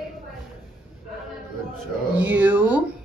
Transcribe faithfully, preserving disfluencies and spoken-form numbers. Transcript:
Good job. U.